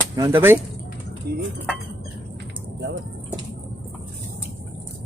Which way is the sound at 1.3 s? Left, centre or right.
Right.